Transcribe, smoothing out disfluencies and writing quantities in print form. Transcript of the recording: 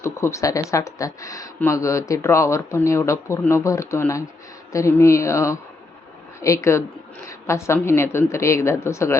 खूप साऱ्या साठतात. मग ते ड्रॉवर पण एवढं पूर्ण भरतो ना, तरी मी एक 5-6 महिन्यातून तरी एकदा तो सगळा.